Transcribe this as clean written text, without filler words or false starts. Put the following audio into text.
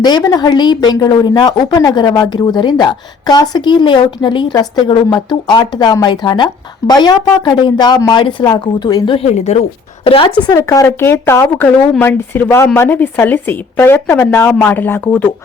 ದೇವನಹಳ್ಳಿ ಬೆಂಗಳೂರಿನ ಉಪನಗರವಾಗಿರುವುದರಿಂದ ಖಾಸಗಿ ಲೇಔಟ್ನಲ್ಲಿ ರಸ್ತೆಗಳು ಮತ್ತು ಆಟದ ಮೈದಾನ ಬಯಾಪ ಕಡೆಯಿಂದ ಮಾಡಿಸಲಾಗುವುದು ಎಂದು ಹೇಳಿದರು. ರಾಜ್ಯ ಸರ್ಕಾರಕ್ಕೆ ತಾವುಗಳು ಮಂಡಿಸಿರುವ ಮನವಿ ಸಲ್ಲಿಸಿ ಪ್ರಯತ್ನವನ್ನ ಮಾಡಲಾಗುವುದು.